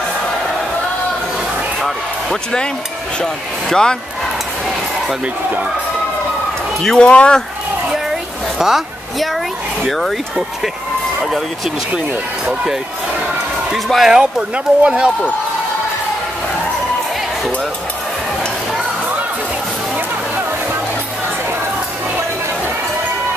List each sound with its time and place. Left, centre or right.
1.8 s a sound: centre
3.6 s speech: centre
5.2 s speech: right
6.8 s speech: centre
7.1 s speech: left
7.9 s a sound: centre
9.8 s speech: centre
13.9 s speech: centre
14.5 s speech: right